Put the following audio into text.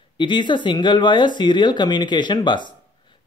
It is a single wire serial communication bus.